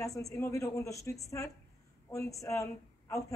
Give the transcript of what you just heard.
Das uns immer wieder unterstützt hat und auch.